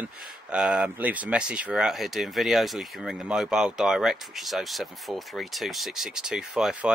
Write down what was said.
Leave us a message if we're out here doing videos, or you can ring the mobile direct, which is 07432 66255.